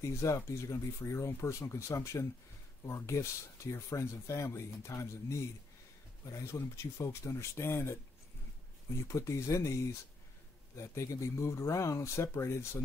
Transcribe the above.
These up. These are going to be for your own personal consumption or gifts to your friends and family in times of need. But I just want you folks to understand that when you put these in these, that they can be moved around and separated so